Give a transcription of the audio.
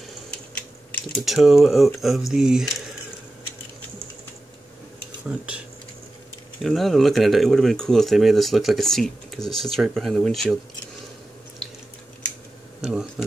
Get the toe out of the front. You know, now that I'm looking at it, it would have been cool if they made this look like a seat, because it sits right behind the windshield. Oh well, that